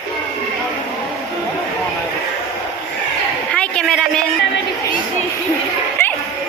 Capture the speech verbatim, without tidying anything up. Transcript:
Hi cameraman.